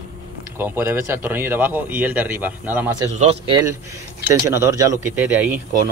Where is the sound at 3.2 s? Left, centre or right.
Right.